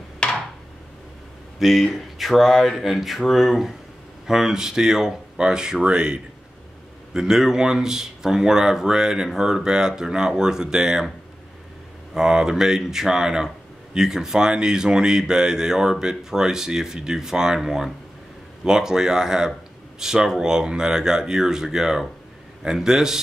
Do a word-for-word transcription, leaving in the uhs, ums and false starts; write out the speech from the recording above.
The tried and true honed steel by Schrade. The new ones, from what I've read and heard about, they're not worth a damn. Uh, they're made in China. You can find these on eBay. They are a bit pricey if you do find one. Luckily, I have several of them that I got years ago. And this